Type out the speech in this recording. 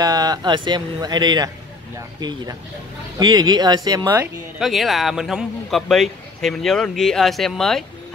ECM ID nè. Ghi gì đó? Ghi là ghi ECM mới, có nghĩa là mình không copy thì mình vô đó mình ghi ECM mới.